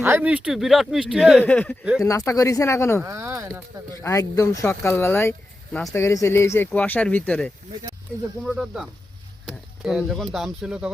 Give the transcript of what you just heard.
I মিষ্টি, বিরাট মিষ্টি। নাস্তা করিছেন এখনো? একদম সকালবেলায় নাস্তা করে চলে এসে কুয়াশার ভিতরে। এই যে কুমড়োটার দাম যখন দাম ছিল তখন।